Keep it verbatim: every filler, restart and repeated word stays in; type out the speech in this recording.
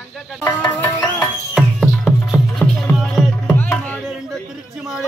மாடு திருச்சி மாடு ரெண்டு திருச்சி மாடு.